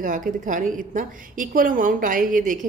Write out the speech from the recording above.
लगा के दिखा रही हूँ, इतना इक्वल अमाउंट आए। ये देखें।